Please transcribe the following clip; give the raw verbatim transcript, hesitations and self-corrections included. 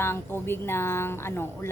Ang tubig ng ano, ulan.